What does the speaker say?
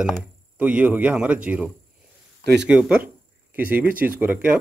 देना है। तो ये हो गया हमारा 0। तो इसके ऊपर किसी भी चीज़ को रख के आप।